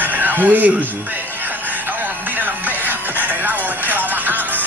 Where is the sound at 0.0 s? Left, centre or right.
Right.